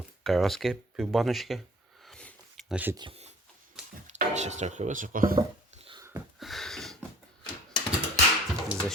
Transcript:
Краски півбаночки. Значить, ще трохи високо.